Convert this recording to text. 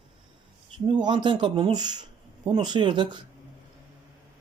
Şimdi bu anten kablomuz. Bunu sıyırdık.